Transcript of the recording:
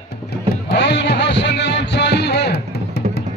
और महासंग्राम चालू है।